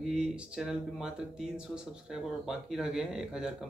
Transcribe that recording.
अभी इस चैनल पे मात्र 300 सब्सक्राइबर और बाकी रह गए हैं, 1000 कम।